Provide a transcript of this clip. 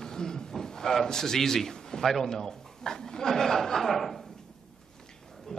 This is easy. I don't know.